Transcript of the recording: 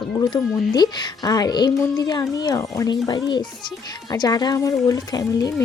জাগ্রত মন্দির। আর এই মন্দিরে আমি অনেকবারই এসেছি। আর যারা আমার ওল্ড ফ্যামিলি।